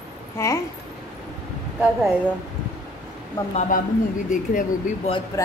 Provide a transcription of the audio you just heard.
हैं? क्या खाएगा? मम्मा बाबू मूवी देख रहे हैं, वो भी बहुत।